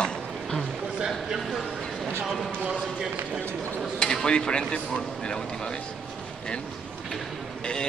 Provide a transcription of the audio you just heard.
Was that different from how he was against you the first ¿Fue diferente de la última vez? ¿Él?